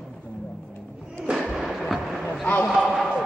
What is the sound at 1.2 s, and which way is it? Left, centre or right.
Fireworks, centre.